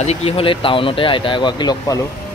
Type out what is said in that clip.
আজি কি হ'ল, এই টাউনতে আইতা এগৰাকী লগ পালোঁ।